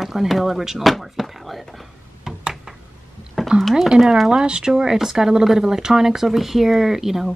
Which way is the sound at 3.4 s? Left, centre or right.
Centre.